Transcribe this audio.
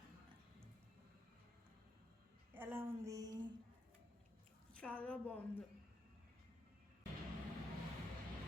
ఎలా ఉంది? చాలా బాగుంది.